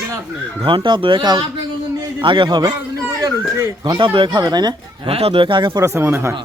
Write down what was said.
ঘন্টা দুয়েক আগে হবে, ঘন্টা দুয়েক হবে, তাই না? ঘন্টা দুয়েক আগে পড়েছে মনে হয়।